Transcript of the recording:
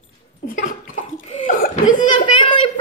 This is a family.